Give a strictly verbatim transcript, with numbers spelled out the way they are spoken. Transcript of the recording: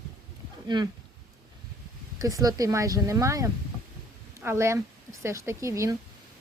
М. Кислоти майже немає, але все ж таки він.